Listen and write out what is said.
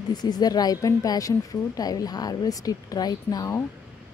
This is the ripened passion fruit. I will harvest it right now.